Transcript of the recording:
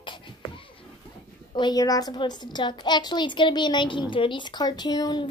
Wait, you're not supposed to talk. Actually, it's going to be a 1930s cartoon.